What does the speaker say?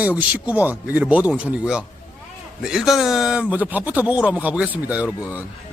여기 19번, 여기는 머드 온천이고요. 네, 일단은 먼저 밥부터 먹으러 한번 가보겠습니다, 여러분.